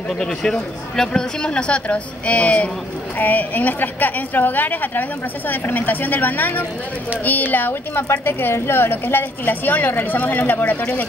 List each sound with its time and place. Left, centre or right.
0.2 s a woman's voice: centre; by 10.8 s left